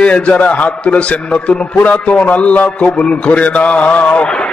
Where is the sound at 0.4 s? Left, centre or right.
Left.